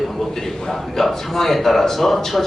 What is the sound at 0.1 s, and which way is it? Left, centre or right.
A man's voice, centre.